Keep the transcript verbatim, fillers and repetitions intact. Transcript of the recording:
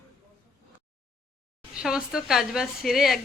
সমস্ত কাজবাজ সেরে।